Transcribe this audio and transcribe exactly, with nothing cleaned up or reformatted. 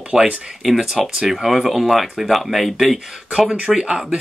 Place in the top two, however unlikely that may be. Coventry at the